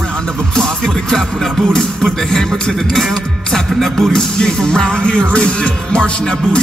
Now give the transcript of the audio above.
Round of applause, put a clap on that booty. Put the hammer to the nail, tapping that booty. You ain't from round here, is ya? Marching that booty.